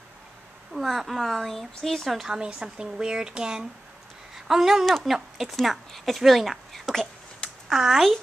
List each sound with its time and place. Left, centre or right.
0.7 s speech: centre
2.0 s speech: centre
2.3 s speech: centre
4.8 s speech: centre
7.7 s speech: centre